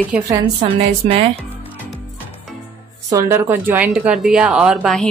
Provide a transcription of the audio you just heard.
देखिए फ्रेंड्स, हमने इसमें शोल्डर को ज्वाइंट कर दिया और बाही।